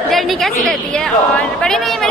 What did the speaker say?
Journey कैसी रहती है। और बने रहिए मेरे।